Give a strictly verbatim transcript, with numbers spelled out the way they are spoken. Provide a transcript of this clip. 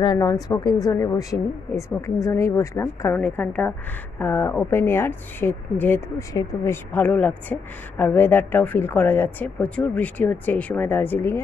Non smoking জোনে বসিনি, এই smoking জোনেই বসলাম, কারণ এখানটা ওপেন এয়ার সে যেহেতু সেহেতু বেশ ভালো লাগছে, আর ওয়েদারটাও ফিল করা যাচ্ছে। প্রচুর বৃষ্টি হচ্ছে এই সময় দার্জিলিংয়ে।